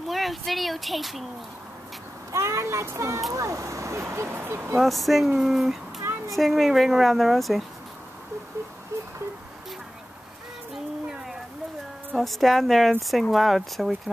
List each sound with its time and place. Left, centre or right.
0.0 s speech: centre
2.3 s speech: right
4.7 s speech: centre
8.9 s wail: right
10.7 s a sound: centre
12.1 s speech: centre